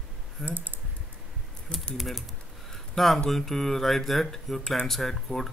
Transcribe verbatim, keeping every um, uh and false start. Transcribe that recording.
and your email. Now I'm going to write that your client side code.